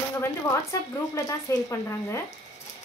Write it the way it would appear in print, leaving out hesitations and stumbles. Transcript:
இவங்க வந்து வாட்ஸ்அப் குரூப்பில் தான் சேல் பண்ணுறாங்க.